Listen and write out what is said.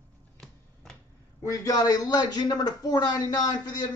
We've got a legend number to 499 for the